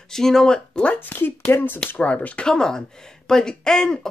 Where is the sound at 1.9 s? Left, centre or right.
Left.